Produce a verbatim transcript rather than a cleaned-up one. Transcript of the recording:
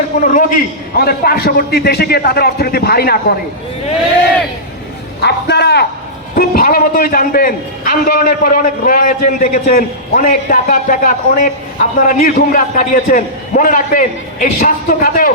কোনো রোগী আমাদের পার্শ্ববর্তী দেশে গিয়ে তাদের অর্থনীতি ভারী না করে। আপনারা খুব ভালো মতোই জানবেন, আন্দোলনের পরে অনেক র এজেন্ট দেখেছেন, অনেক ডাকাত ডাকাত, অনেক আপনারা নির্ঘুম রাত কাটিয়েছেন। মনে রাখবেন, এই স্বাস্থ্য খাতেও।